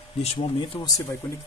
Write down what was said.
Neste momento você vai conectar.